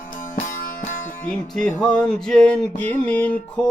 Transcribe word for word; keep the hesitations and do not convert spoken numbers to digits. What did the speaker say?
İmtihan cengimin.